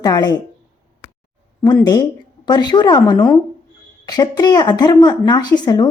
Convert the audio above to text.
ಮುಂದೆ ಪರಶುರಾಮನು ಕ್ಷತ್ರಿಯ ಅಧರ್ಮ ನಾಶಿಸಲು.